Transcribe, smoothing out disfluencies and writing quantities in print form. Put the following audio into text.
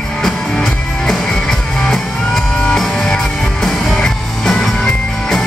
(no speech)